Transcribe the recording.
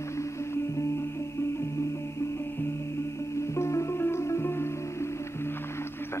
Is that